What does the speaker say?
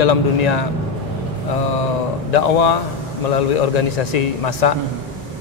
Dalam dunia dakwah melalui organisasi massa.